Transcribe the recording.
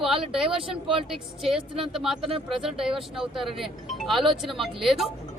వాళ్ళు diversion politics చేస్తున్నంత మాత్రమే ప్రజలు డైవర్షన్ అవుతారనే ఆలోచన మాకు లేదు.